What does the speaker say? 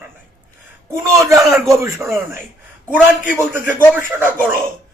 নাই, কোনো জানার গবেষণা নাই। কোরআন কি বলতেছে গবেষণা করো।